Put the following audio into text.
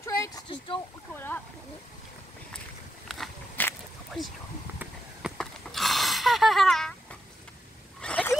Tricks, just don't record that. What is he? If you